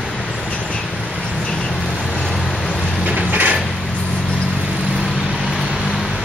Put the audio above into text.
(no speech)